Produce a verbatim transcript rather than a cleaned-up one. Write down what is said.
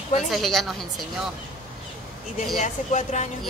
Entonces ella nos enseñó. Y desde hace cuatro años.